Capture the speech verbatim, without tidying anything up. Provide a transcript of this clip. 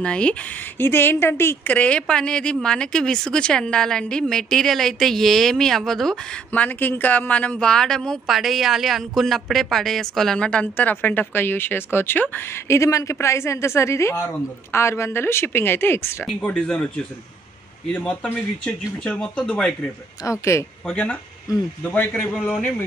ఉన్నాయి. ఇదేంటంటే ఈ క్రేప్ అనేది మనకి విసుగు చెందాలండి. మెటీరియల్ అయితే ఏమీ అవ్వదు మనకి. ఇంకా మనం వాడము, పడేయాలి అనుకున్నప్పుడే పడేసుకోవాలన్నమాట. అంత రఫ్ అండ్ టఫ్గా యూజ్ చేసుకోవచ్చు. ఇది మనకి ప్రైస్ ఎంత సార్ ఇది? ఆరు వందలు. ఆరు వందలు, షిప్పింగ్ అయితే ఎక్స్ట్రా. ఇంకో డిజైన్ వచ్చేసరికి ఇది మొత్తం మీకు ఇచ్చే చూపించేది మొత్తం Dubai crepe. Okay. ఓకేనా? దుబాయ్ క్రేప్లోనే.